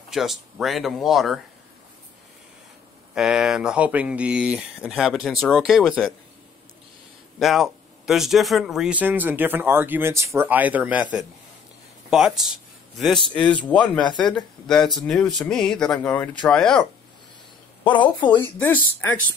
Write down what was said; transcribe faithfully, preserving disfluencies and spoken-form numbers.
Just random water, and hoping the inhabitants are okay with it. Now, there's different reasons and different arguments for either method, but this is one method that's new to me that I'm going to try out. But hopefully this actually